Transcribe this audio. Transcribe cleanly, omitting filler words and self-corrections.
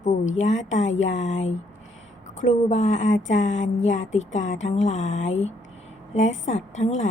ปู่ย่าตายาย ครูบาอาจารย์ญาติกาทั้งหลาย และสัตว์ทั้งหลาย